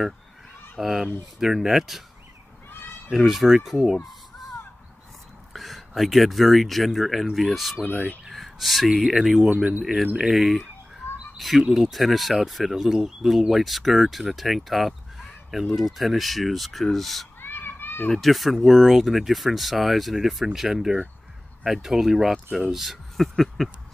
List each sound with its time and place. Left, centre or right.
0.7 s speech: centre
3.1 s speech: centre
5.5 s speech: centre
9.7 s speech: right
10.1 s speech: centre
17.4 s children playing: left
18.1 s speech: centre